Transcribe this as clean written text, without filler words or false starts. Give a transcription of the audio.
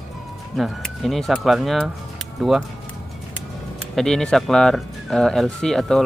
Nah, ini saklarnya dua. Jadi ini saklar LC atau